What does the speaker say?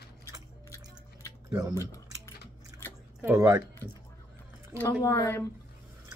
Gentlemen. Or like a lime.